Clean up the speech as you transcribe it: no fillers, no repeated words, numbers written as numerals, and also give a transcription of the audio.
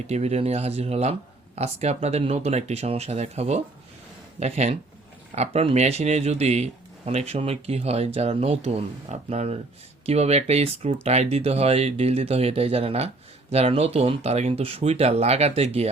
একটি ভিডিও নিয়ে হাজির হলাম। আজকে আপনাদের নতুন একটি সমস্যা দেখাবো। দেখেন, আপনার মেশিনে যদি অনেক সময় কি হয়, যারা নতুন আপনার কিভাবে একটা স্ক্রু টাইট দিতে হয়, ড্রিল দিতে হয় এটাই জানে না। যারা নতুন তারা কিন্তু সুইটা লাগাতে গিয়ে